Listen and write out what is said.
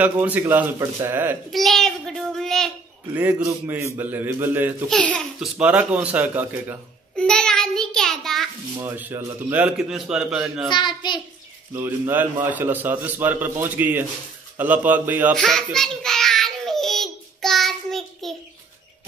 कौन सी क्लास में पढ़ता है? प्ले ग्रुप में। प्ले ग्रुप में, बल्ले भी बल्ले। तो सपारा कौन सा है काके का? नरानी कहता। माशाअल्लाह। तो मनाहिल कितने सपारे पर है जनाब? सातवें। लो जी मनाहिल माशाअल्लाह सातवें सपारे पर पहुंच गई है। अल्लाह पाक भाई आप सबके।